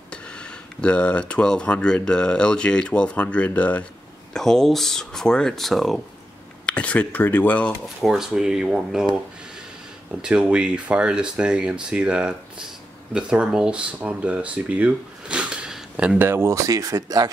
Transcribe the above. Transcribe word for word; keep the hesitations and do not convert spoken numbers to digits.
The twelve hundred, uh, L G A twelve hundred uh, holes for it, so it fit pretty well. Of course, we won't know until we fire this thing and see that the thermals on the C P U, and uh, we'll see if it actually.